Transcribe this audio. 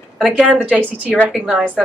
And again, the JCT recognised that.